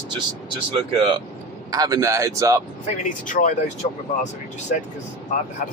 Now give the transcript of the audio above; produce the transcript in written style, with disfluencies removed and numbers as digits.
Just look at having that heads up. I think we need to try those chocolate bars that we just said, because I haven't had